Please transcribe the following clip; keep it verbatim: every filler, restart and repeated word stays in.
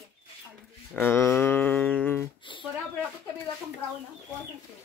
Ah. Por eso, pero porque me iba a comprar unas cosas.